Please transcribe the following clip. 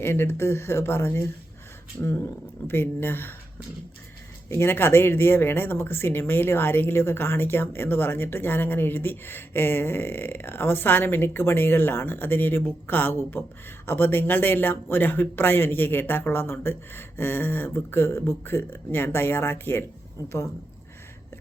എന്റെ അടുത്ത് പറഞ്ഞ് പിന്നെ ഇങ്ങനെ കഥ എഴുതിയാൽ വേണേ നമുക്ക് സിനിമയിൽ ആരെങ്കിലുമൊക്കെ കാണിക്കാം എന്ന് പറഞ്ഞിട്ട് ഞാനങ്ങനെ എഴുതി. അവസാന മിനുക്ക് പണികളിലാണ് അതിനൊരു ബുക്കാകും ഇപ്പം. അപ്പോൾ നിങ്ങളുടെ എല്ലാം ഒരു അഭിപ്രായം എനിക്ക് കേട്ടാൽ കൊള്ളാമെന്നുണ്ട്. ബുക്ക് ഞാൻ തയ്യാറാക്കിയാൽ ഇപ്പം.